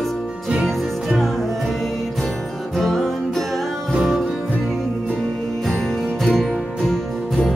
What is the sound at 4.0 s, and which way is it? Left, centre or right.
Music, centre.